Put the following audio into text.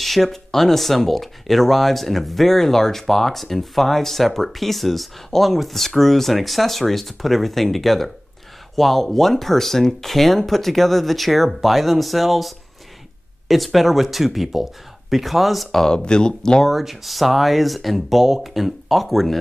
Shipped unassembled. It arrives in a very large box in 5 separate pieces, along with the screws and accessories to put everything together. While one person can put together the chair by themselves, it's better with 2 people because of the large size and bulk and awkwardness.